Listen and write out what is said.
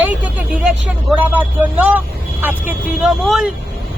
এই থেকে ডিরেকশন ঘোরাবার জন্য আজকে তৃণমূল।